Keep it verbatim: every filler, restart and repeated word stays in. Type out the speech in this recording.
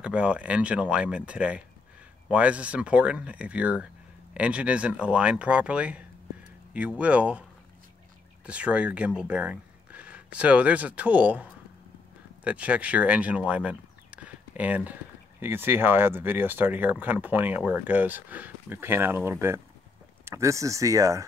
About engine alignment today. Why is this important? If your engine isn't aligned properly, you will destroy your gimbal bearing. So there's a tool that checks your engine alignment, and you can see how I have the video started here. I'm kind of pointing at where it goes. Let me pan out a little bit. This is the uh,